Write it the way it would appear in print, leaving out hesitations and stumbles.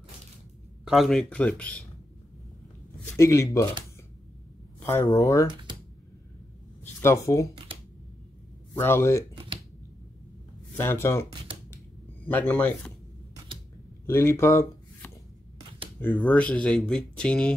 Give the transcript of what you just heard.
Cosmic Eclipse, Igglybuff, Pyroar, Stufful, Rowlet, Phantom, Magnemite, Lillipup. Reverse is a Victini.